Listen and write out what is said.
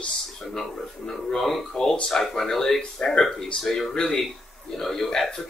If I'm not wrong, called psychoanalytic therapy. So you're really, you advocate.